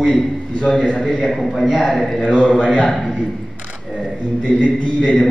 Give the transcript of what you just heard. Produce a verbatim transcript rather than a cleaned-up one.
Bisogna saperli accompagnare nelle loro variabili eh, intellettive ed emotive.